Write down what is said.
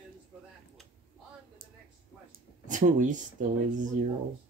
We still a 0.